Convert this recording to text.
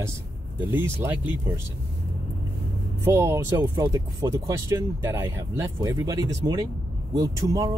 As the least likely person. For the question that I have left for everybody this morning, will tomorrow